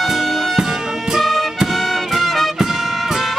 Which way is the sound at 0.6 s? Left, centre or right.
Centre.